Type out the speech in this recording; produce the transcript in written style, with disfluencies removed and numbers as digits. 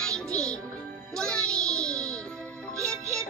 19, 20. Hip, hip.